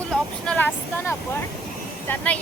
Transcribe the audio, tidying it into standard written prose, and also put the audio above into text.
Optional असताना पण त्यांना.